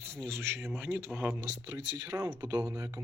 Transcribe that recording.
Знизу ще є магніт, вага в нас 30 грам, вбудований акумулятор.